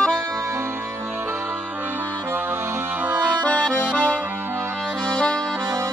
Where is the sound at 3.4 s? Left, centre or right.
Left.